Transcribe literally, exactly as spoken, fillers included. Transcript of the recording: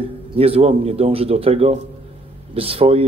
Niezłomnie dąży do tego, by swoje